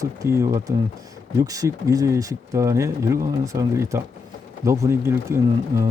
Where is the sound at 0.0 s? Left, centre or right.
Centre.